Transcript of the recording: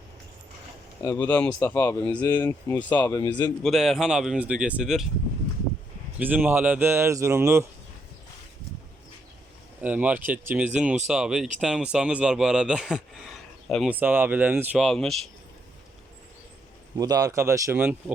Bu da Mustafa abimizin, Musa abimizin, bu da Erhan abimiz dügesidir. Bizim mahallede Erzurumlu marketçimizin Musa abi. İki tane Musa'mız var bu arada. Musa abilerimiz çoğalmış. Bu da arkadaşımın.